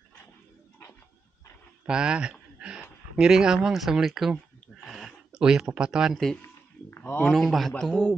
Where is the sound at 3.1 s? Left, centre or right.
Centre.